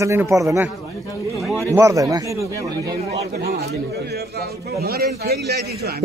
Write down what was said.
लिनु पर्दैन, मर्दैन।